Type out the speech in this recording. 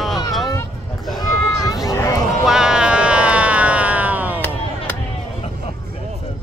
Oh. Wow.